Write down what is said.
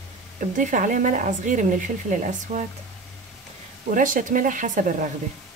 بضيف عليه ملعقة صغيرة من الفلفل الأسود ورشة ملح حسب الرغبة.